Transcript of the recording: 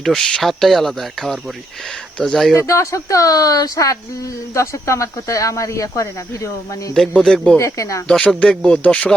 স্বাদটাই আলাদা খাওয়ার পরই। তো যাই হোক, দর্শক তো স্বাদ, দর্শক তো আমার কথা আমার ইয়া করে না ভিডিও, মানে দেখবো দেখবো দেখে না। দর্শক দেখবো, দর্শক।